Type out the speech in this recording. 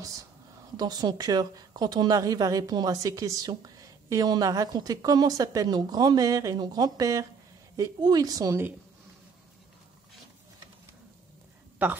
Dans son cœur quand on arrive à répondre à ces questions et on a raconté comment s'appellent nos grands-mères et nos grands-pères et où ils sont nés. Parfois,